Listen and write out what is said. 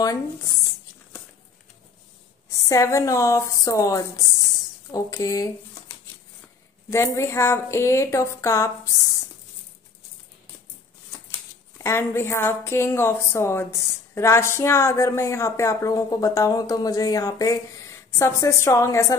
Wands, Seven of Swords, okay. Then we have Eight of Cups and we have King of Swords. राशियां अगर मैं यहाँ पे आप लोगों को बताऊं तो मुझे यहाँ पे सबसे स्ट्रॉन्ग ऐसा।